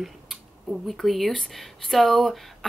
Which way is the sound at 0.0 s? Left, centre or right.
Centre.